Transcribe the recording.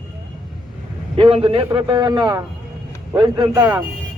ಈ ಒಂದು ನೇತೃತ್ವವನ್ನು ವಹಿಸಿದಂತ.